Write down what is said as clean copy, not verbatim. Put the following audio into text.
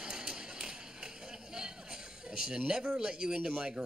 I should have never let you into my garage.